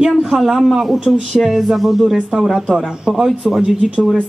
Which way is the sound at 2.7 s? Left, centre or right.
Centre.